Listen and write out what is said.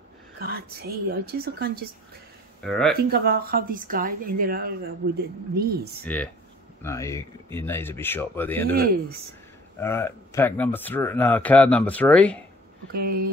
God, hey, I just can't just All right. think about how this guy ended up with the knees. Yeah. No, your knees would be shot by the end of it. All right, pack number three. No, card number three. Okay.